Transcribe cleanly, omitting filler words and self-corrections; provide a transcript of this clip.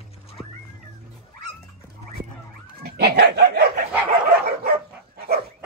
(no speech)